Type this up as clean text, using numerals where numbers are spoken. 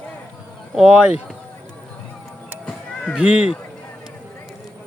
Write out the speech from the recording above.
Y V.